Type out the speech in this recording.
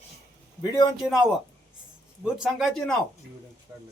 बीडीओंची नावं, दूध संघाची नाव.